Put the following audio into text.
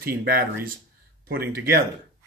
batteries putting together.